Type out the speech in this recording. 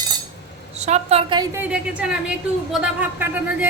সব তরকারিতেই দেখেছেন আমি একটু বোদা ভাব কাটানো যে।